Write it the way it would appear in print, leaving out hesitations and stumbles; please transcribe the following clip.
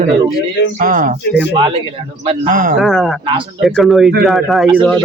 ఎక్కడో ఇట్లా అట ఐదో.